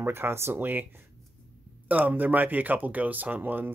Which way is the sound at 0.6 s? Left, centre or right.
Right.